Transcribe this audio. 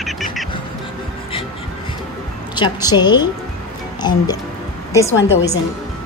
Japchae, and this one though is an